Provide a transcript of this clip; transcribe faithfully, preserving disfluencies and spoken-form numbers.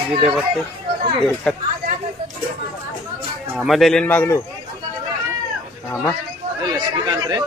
जी लेवत हे देखत। आमा ले लेन बागलू आमा। लक्ष्मीकांत रे।